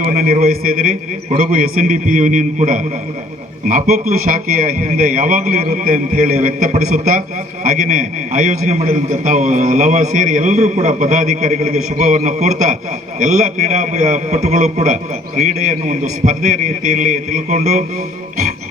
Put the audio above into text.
ನಿರ್ವಹಿಸ್ತಾ ಇದ್ದೀರಿ. Kodagu SNDP union ಕೂಡ ನಾಪೋಕ್ಲು ಶಾಖೆಯ ಹಿಂದೆ ಯಾವಾಗಲೂ ಇರುತ್ತೆ ಅಂತ ಹೇಳಿ ವ್ಯಕ್ತಪಡಿಸುತ್ತಾ, ಹಾಗೇನೆ ಆಯೋಜನೆ ಮಾಡಿದಂತ ತಾವು ಲವ ಸೇರಿ ಎಲ್ಲರೂ ಕೂಡ ಪದಾಧಿಕಾರಿಗಳಿಗೆ ಶುಭವನ್ನು ಕೋರ್ತಾ, ಎಲ್ಲ ಕ್ರೀಡಾ ಪಟುಗಳು ಕೂಡ ಕ್ರೀಡೆಯನ್ನು ಒಂದು ಸ್ಪರ್ಧೆ ರೀತಿಯಲ್ಲಿ ತಿಳ್ಕೊಂಡು.